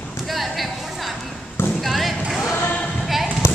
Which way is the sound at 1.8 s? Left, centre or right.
Centre.